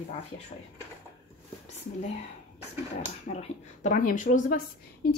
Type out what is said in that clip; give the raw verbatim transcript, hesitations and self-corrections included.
بعافية شوية. بسم الله، بسم الله الرحمن الرحيم. طبعا هي مش رز بس، انت.